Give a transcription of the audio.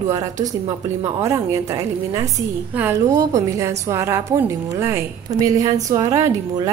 255 orang yang tereliminasi. Lalu pemilihan suara pun dimulai. Pemilihan suara dimulai.